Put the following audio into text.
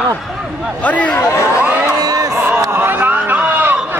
अरे।